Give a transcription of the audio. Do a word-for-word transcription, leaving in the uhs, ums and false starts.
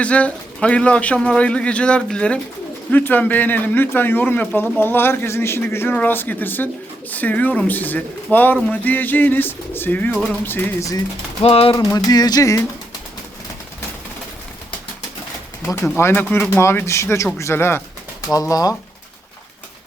Herkese hayırlı akşamlar, hayırlı geceler dilerim. Lütfen beğenelim, lütfen yorum yapalım. Allah herkesin işini gücünü rast getirsin. Seviyorum sizi. Var mı diyeceğiniz? Seviyorum sizi. Var mı diyeceğin? Bakın ayna kuyruk mavi dişi de çok güzel ha. Vallahi.